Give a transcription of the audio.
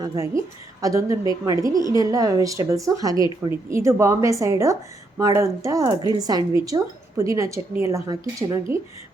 ಹಾಗಾಗಿ ಅದೊಂದನ್ನು ಬೇಕ್ ಮಾಡಿದ್ದೀನಿ. ಇನ್ನೆಲ್ಲ ವೆಜಿಟೇಬಲ್ಸು ಹಾಗೆ ಇಟ್ಕೊಂಡಿದ್ದೀನಿ. ಇದು ಬಾಂಬೆ ಸೈಡು ಮಾಡೋವಂಥ ಗ್ರಿಲ್ ಸ್ಯಾಂಡ್ವಿಚ್ಚು. ಪುದೀನ ಚಟ್ನಿ ಎಲ್ಲ ಹಾಕಿ ಚೆನ್ನಾಗಿ.